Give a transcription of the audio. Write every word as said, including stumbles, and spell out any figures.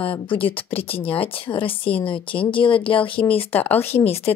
Будет притенять, рассеянную тень делать для алхимиста. Алхимиста.